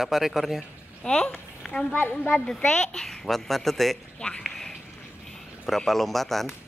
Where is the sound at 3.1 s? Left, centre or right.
Centre.